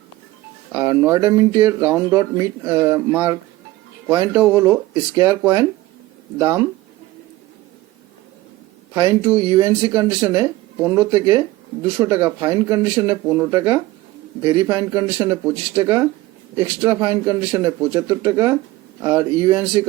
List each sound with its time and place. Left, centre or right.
0.7 s speech: centre
9.0 s speech: centre